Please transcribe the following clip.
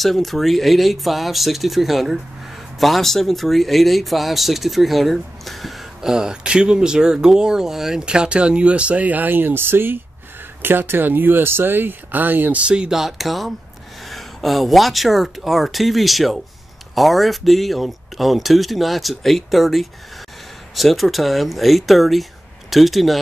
573-885-6300. 573-885-6300. Cuba, Missouri. Go online, Cowtown USA INC, cowtownusainc.com. Watch our TV show, RFD, on Tuesday nights at 8:30 Central Time, 8:30 Tuesday night.